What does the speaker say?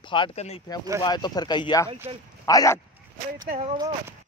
फाट के नहीं फेंकू भाई तो फिर कहिया। चल, चल। आ जा। अरे इतने है वो।